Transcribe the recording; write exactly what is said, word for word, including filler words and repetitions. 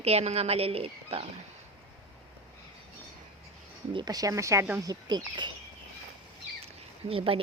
Kaya mga maliliit pa. Hindi pa siya masyadong hitik. Ang iba.